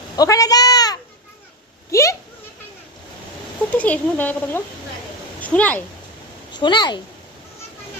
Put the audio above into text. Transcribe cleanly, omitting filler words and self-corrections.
ওখানে যা। কি করতেছিস? কথাগুলো শোনাই শোনাই।